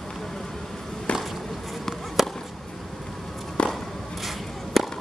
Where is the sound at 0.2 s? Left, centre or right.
Centre.